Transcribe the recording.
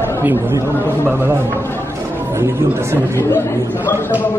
Bingwa vipi mtoke barabarani? Na nilijua mtasema tu.